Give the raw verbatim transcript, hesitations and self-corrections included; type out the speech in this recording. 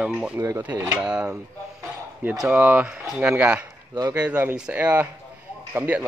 Mọi người có thể là nghiền cho ngan gà. Rồi ok, giờ mình sẽ cắm điện vào.